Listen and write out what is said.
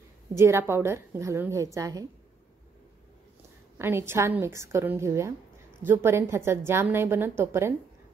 जिरा powder घालून घ्यायचा आहे आणि छान मिक्स करून घेऊया. जोपर्यंत ह्याचा जाम नाही बनत तोपर्यंत.